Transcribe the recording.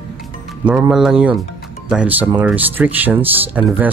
Normal lang yun dahil sa mga restrictions and